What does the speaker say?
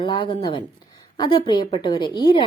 കൊള്ളാകുന്നവൻ. അത് പ്രിയപ്പെട്ടവരെ, ഈ